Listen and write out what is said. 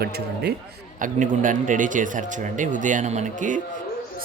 ఇక్కడ చూడండి, అగ్నిగుండాన్ని రెడీ చేశారు చూడండి. ఉదయాన మనకి.